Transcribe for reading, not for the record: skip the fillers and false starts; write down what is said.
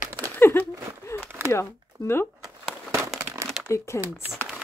Ja, ne? Ihr kennt's.